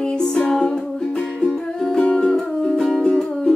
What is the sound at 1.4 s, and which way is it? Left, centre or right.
Music, centre.